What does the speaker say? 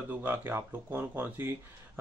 दूंगा कि आप लोग कौन कौन सी।